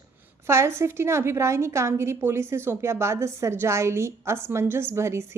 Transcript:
Fire સેફટીના અભિપ્રાયની કામગીરી પોલીસને સોંપ્યા બાદ સર્જાયેલી અસમંજસભરી.